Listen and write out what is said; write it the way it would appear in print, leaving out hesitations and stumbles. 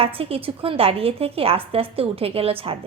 কাছে কিছুক্ষণ দাঁড়িয়ে থেকে আস্তে আস্তে উঠে গেল ছাদে।